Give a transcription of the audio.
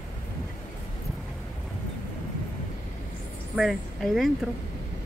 Miren, ahí dentro.